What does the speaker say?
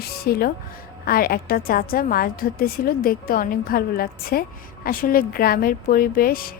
ছিল আর একটা চাচা মাছ ধরতেছিল, দেখতে অনেক ভালো লাগছে। আসলে গ্রামের পরিবেশ।